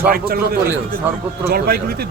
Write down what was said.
সর্বত্র তোলেও, সর্বত্র জলপাইগুড়িতে।